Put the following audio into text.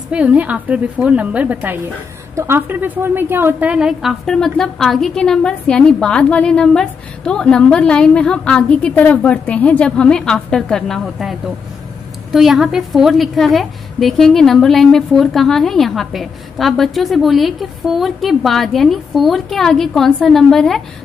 पे उन्हें after before number बताइए। तो आफ्टर बिफोर में क्या होता है, लाइक आफ्टर मतलब आगे के नंबर्स यानी बाद वाले नंबर्स। तो नंबर लाइन में हम आगे की तरफ बढ़ते हैं जब हमें आफ्टर करना होता है। तो यहाँ पे 4 लिखा है, देखेंगे नंबर लाइन में 4 कहाँ है, यहाँ पे। तो आप बच्चों से बोलिए कि 4 के बाद यानी 4 के आगे कौन सा नंबर है।